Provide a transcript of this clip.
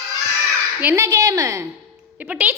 என்ன கேமு? இப்போ?